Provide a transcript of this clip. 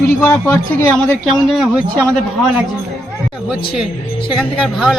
চুরি করার পর থেকে আমাদের কেমন যেন হচ্ছে, আমাদের ভালো লাগছে না হচ্ছে, সেখান থেকে আর ভালো।